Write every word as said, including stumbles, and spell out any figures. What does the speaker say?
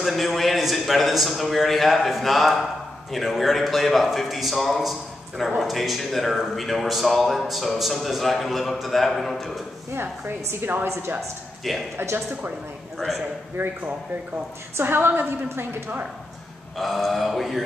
New in? Is it better than something we already have? If not, you know, we already play about fifty songs in our rotation that are, we know are solid. So if something's not gonna live up to that, we don't do it. Yeah, great. So you can always adjust. Yeah. Adjust accordingly, as Right. I say. Very cool, very cool. So how long have you been playing guitar? Uh, what year